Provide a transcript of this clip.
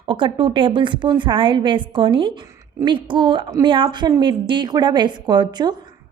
ఒక 2 table spoons oil వేసుకొని, మీకు మీ ఆప్షన్ మీరు గీ కూడా వేసుకోవచ్చు.